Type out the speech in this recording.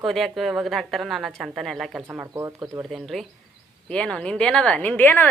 ಒಗ್ದು ಹಾಕ್ತಾರ. ನಾನು ಚಂತನ ಎಲ್ಲ ಕೆಲಸ ಮಾಡ್ಕೋತ ಕೂತ್ ಬಿಡ್ತೇನೆ ರೀ. ಏನು ನಿಂದೇನದ, ನಿಂದೇನದ?